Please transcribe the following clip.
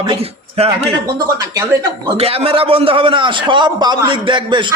হ্যাঁ, কি? ক্যামেরা বন্ধ কর না, ক্যামেরাটা বন্ধ। ক্যামেরা বন্ধ হবে না, সব পাবলিক দেখবে।